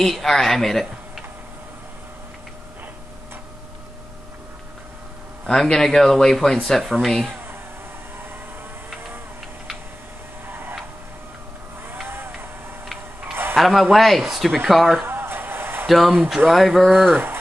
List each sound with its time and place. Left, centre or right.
0.0 s speech: centre
5.5 s speech: centre
6.8 s speech: centre
10.5 s tick-tock: right
12.1 s vehicle: right
13.2 s tick-tock: right
13.6 s speech: centre
15.0 s a sound: right
15.9 s speech: centre
16.9 s speech: right